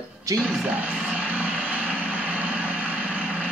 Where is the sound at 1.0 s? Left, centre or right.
Right.